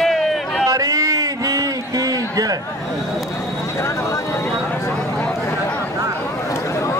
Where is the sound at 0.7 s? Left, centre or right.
Right.